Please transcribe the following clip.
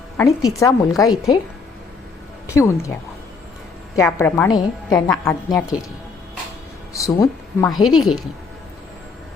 आणि तिचा मुलगा इथे ठेवून घ्यावा. त्याप्रमाणे त्यांना आज्ञा केली. सून माहेरी गेली.